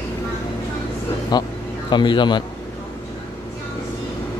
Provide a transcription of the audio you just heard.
好，关闭车门。